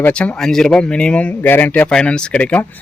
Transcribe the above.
பட்சம் 5 ரூபாய் minimum கேரண்டியாக finance கிடைக்கும்.